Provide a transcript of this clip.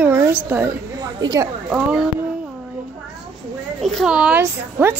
Yours, but you got all the cars. Let's.